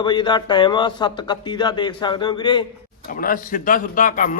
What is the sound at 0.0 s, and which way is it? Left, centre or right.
Speech, centre.